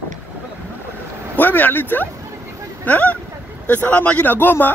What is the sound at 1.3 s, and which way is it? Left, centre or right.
A man's voice, left.